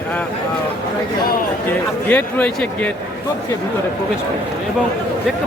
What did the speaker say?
যে গেট রয়েছে, গেট টপকে ভিতরে প্রবেশ করছে এবং দেখতে।